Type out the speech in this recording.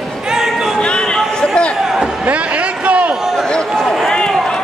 Step back. Matt, ankle!